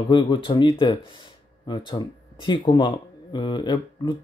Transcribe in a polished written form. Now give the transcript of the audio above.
그리고 참 이때 참 t, F,